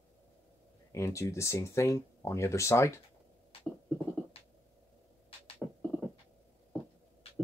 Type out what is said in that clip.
And do the same thing on the other side.